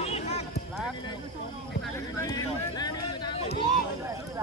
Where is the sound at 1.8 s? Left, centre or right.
Centre.